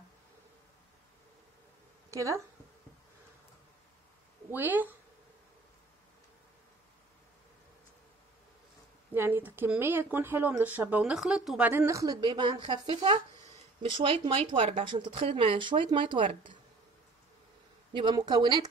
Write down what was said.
كده، و يعني كمية تكون حلوة من الشبه. ونخلط، وبعدين نخلط بايه بقى؟ نخففها بشوية مية ورد عشان تتخلط معانا، شوية مية ورد. يبقى مكونات.